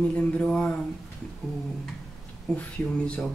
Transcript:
Me lembrou o filme Jogos.